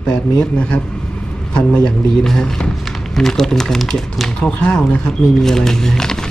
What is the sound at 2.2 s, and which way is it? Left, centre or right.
Speech, centre.